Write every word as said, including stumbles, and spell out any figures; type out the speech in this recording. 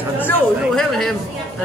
No, no, him and him.